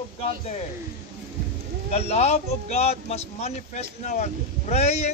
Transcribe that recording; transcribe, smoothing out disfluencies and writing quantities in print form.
Of God there. The love of God must manifest in our praying.